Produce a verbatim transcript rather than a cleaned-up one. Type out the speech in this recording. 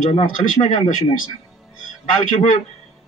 Jamoat qilishmaganda shu narsani. Balki bu.